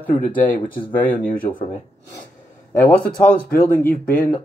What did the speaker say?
Through the day, which is very unusual for me. What's the tallest building you've been